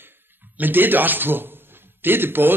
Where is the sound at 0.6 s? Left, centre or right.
Right.